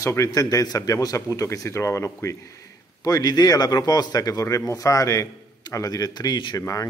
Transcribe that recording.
Soprintendenza abbiamo saputo che si trovavano qui. Poi l'idea, la proposta che vorremmo fare alla direttrice, ma